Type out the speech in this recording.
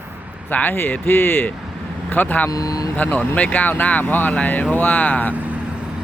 สาเหตุที่ เขาทำถนนไม่ก้าวหน้าเพราะอะไร เพราะว่า